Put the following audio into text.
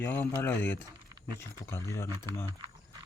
Akang pala gitu. Mechi tukali ra ne tema.